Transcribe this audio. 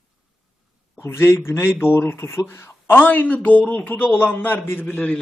Kuzey güney doğrultusu, aynı doğrultuda olanlar birbirleriyle.